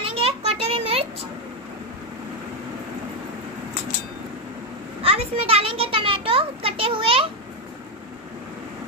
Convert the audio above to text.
डालेंगे कटे हुए मिर्च। अब इसमें डालेंगे टमाटो कटे हुए।